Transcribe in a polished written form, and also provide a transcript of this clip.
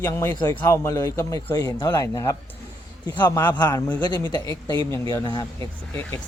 ยังไม่เคยเข้ามาเลยก็ไม่เคยเห็นเท่าไหร่นะครับ ที่เข้ามาผ่านมือก็จะมีแต่ Extreme อย่างเดียวนะครับ X X